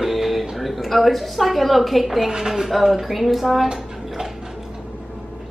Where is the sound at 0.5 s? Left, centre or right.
Centre.